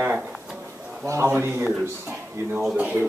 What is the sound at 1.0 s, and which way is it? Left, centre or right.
Speech, right.